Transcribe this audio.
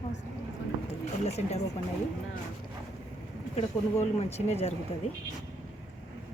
వడ్ల centre open అయ్యి ఇక్కడ కొనుగోలు మంచిగానే జరుగుతుంది.